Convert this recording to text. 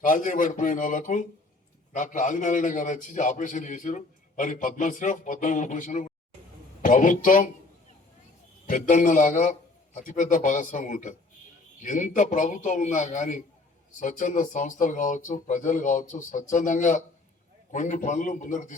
Call చేయబడిపోయిన వాళ్ళకు doctor Adinarayana గారు వచ్చి ఆపరేషన్ చేశారు. మరి పద్మశ్రీ, పద్మవిభూషణ్. ప్రభుత్వం పెద్దన్నలాగా అతిపెద్ద భాగస్వామి ఉంటుంది. ఎంత ప్రభుత్వం ఉన్నా కానీ స్వచ్ఛంద సంస్థలు కావచ్చు, ప్రజలు కావచ్చు, స్వచ్ఛందంగా కొన్ని పనులు ముందరకు.